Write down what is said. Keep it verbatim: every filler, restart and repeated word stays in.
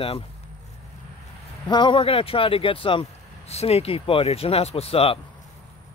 Them. Well, we're gonna try to get some sneaky footage, and that's what's up.